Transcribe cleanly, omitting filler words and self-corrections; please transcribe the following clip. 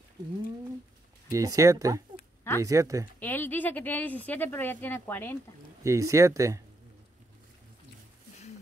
17. ¿Ah? 17. Él dice que tiene 17, pero ya tiene 40. 17.